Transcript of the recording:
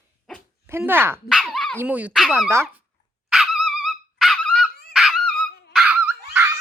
팬더야, 이모 유튜브 한다.